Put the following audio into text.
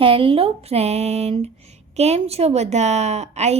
Hello friend, કેમ છો બધા? આઈ